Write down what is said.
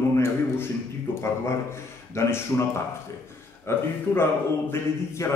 Non ne avevo sentito parlare da nessuna parte. Addirittura ho delle dichiarazioni.